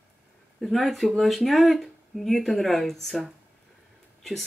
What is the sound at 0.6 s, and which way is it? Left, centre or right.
Speech, centre.